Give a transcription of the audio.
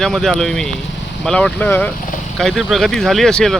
त्यामध्ये आलो आहे मी. मला वाटलं काहीतरी प्रगती झाली असेल.